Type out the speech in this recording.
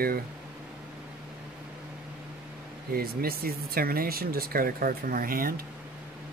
Is Misty's Determination, discard a card from our hand.